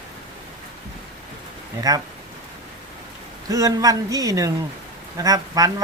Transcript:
นี่ครับ คืนวันที่ 1นะครับฝัน